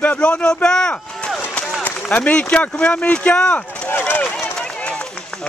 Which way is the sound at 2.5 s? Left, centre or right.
Left.